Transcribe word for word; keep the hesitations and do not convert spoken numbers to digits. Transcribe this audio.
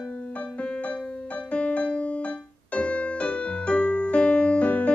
(no speech)